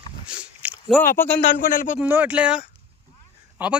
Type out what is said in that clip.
లో అపకంత అనుకొని వెళ్ళిపోతుందో అట్లే.